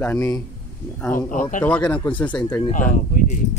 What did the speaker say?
Ani ang tawagan ang concern sa internetan. Oh, pwede.